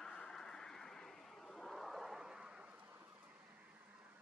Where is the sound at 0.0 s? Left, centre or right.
Centre.